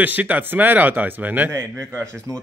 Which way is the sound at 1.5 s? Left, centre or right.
Right.